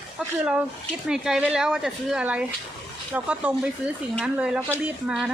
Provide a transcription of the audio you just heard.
ก็คือเราคิดในใจไว้แล้วว่าจะซื้ออะไร เราก็ตรงไปซื้อสิ่งนั้นเลย แล้วก็รีบมานะ